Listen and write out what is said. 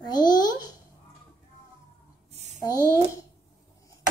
Ahí. Ahí.